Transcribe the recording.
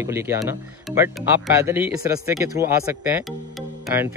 को लेके आना, बट आप पैदल ही इस रास्ते के थ्रू आ सकते हैं। एंड।